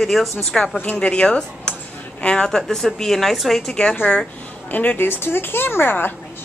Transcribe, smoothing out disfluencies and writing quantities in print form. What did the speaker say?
Videos, some scrapbooking videos, and I thought this would be a nice way to get her introduced to the camera.